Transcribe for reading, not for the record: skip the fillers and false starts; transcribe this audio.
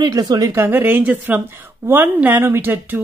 யூனிட்ல சொல்லியிருக்காங்க ranges from 1 nanometer to